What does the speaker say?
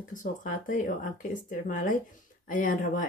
Kasoo qaatay oo aan ka isticmaalay ayaan rabaa.